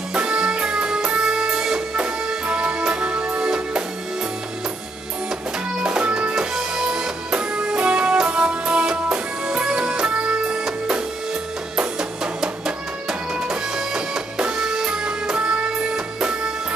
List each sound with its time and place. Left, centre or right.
0.1 s music: centre
5.8 s music: centre
7.3 s music: right
11.7 s music: centre